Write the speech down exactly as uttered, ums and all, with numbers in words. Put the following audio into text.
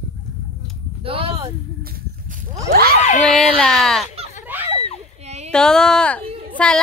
Dos. Huela. Todo salado.